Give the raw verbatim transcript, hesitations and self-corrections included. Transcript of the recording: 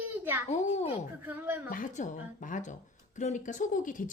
피자, 어, 스테이크 그런 걸 먹고 맞아, 맞아. 그러니까 소고기, 돼지.